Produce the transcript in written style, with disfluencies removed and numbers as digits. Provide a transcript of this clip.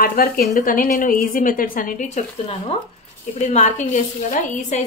Hard work ఎందుకని నేను easy methods అనేటివి చెప్తున్నాను. ఇప్పుడు ఇది మార్కింగ్ చేస్తుంది కదా, ఈ సైజ్.